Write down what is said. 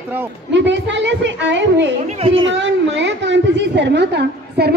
निदेशालय से आए हुए श्रीमान मायाकांत जी शर्मा का शर्मा।